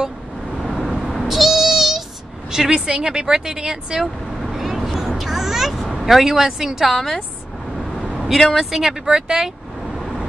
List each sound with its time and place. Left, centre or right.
0.7 s vehicle: centre
0.9 s meow: centre
2.5 s speech: centre
4.0 s vehicle: centre
8.5 s speech: centre
9.8 s vehicle: centre